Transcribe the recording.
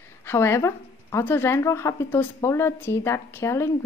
However, Ortho General Hospital's policy that caring.